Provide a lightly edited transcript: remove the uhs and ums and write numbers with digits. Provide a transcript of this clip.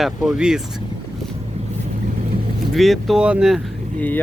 Повіз 2 тони і.